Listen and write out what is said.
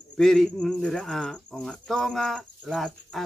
Peri nundera a onga tonga lat.